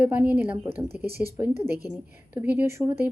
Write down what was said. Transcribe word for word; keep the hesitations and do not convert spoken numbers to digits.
বানিয়ে নিলাম প্রথম থেকে শেষ পর্যন্ত দেখে নিই। তো ভিডিও শুরুতেই।